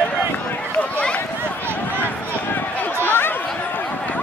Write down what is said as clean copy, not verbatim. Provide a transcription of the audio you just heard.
It's mine.